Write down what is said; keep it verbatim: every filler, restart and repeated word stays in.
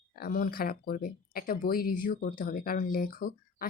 মন খারাপ করবে। একটা বই রিভিউ করতে হবে, কারণ লেখক। আর।